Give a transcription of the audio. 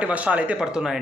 వర్షాలు అయితే పడుతున్నాయి.